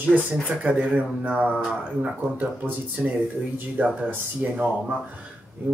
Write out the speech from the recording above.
Senza cadere in una contrapposizione rigida tra sì e no, ma in